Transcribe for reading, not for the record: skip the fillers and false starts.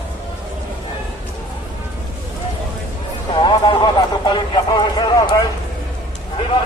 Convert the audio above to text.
Uwaga, uwaga, tu policja, proszę się rozejść.